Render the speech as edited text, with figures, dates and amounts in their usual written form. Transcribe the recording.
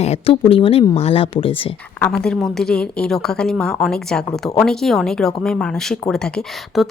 এত পরিমাণে মালা পড়েছে। আমাদের মন্দিরের এই রক্ষাকালী মা অনেক জাগ্রত। অনেকেই অনেক রকমের মানসিক করে থাকে, তো।